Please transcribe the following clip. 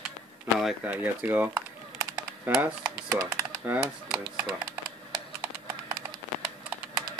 Not like that. You have to go fast and slow, fast and slow.